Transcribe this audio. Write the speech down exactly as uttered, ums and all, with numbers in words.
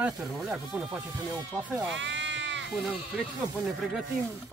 Mai atârnă o leacă, până face femeia o cafea, până plecăm, până ne pregătim.